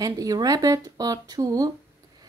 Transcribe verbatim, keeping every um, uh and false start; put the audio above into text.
And a rabbit or two.